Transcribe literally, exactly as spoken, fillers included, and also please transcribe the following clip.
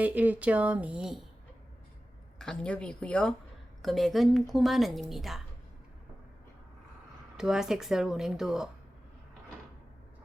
일 점 이 강엽이고요. 금액은 구만 원입니다. 두화색설 운행도.